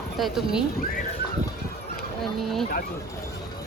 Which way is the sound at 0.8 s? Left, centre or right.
Left.